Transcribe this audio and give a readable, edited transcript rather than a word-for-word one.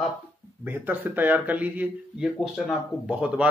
आप बेहतर से तैयार कर लीजिए। ये क्वेश्चन आपको बहुत बार।